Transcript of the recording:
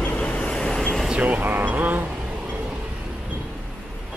石下。